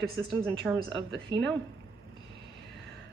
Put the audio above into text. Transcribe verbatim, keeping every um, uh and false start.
Systems in terms of the female.